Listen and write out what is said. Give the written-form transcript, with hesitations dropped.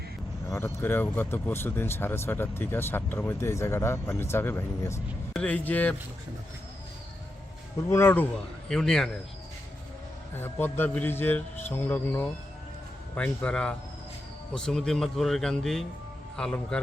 হঠাৎ করে গত পরশু দিন 6:30টার থেকে 7টার মধ্যে এই জায়গাটা পানির চাপে ভেঙে গেছে। এই যে পূর্ব নাওডোবা ইউনিয়নের পদ্মা ব্রিজের সংলগ্ন পাইনপাড়া, পশ্চিমুদ্দিন মাতবরের কান্দি, আলমকার।